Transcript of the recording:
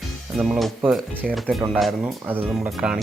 നമ്മൾ ഉപ്പ് ചേർത്തിട്ടുണ്ടായിരുന്നു, അത് നമ്മൾ.